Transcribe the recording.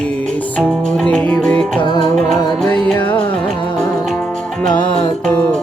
యేసు నీవే కావాలయ్యా నాతో.